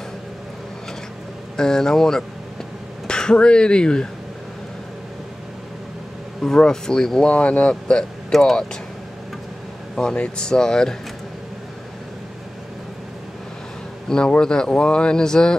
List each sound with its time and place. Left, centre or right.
1.6 s speech: centre
6.4 s speech: centre
7.2 s speech: left
9.9 s speech: left
14.0 s speech: centre